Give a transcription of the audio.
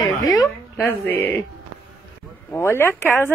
Viu? Prazer. Olha a casa.